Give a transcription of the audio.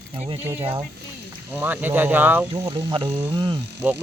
Nhà quê chua chao. Mát nha chao chao. Yot lưng mà đừng. Bok.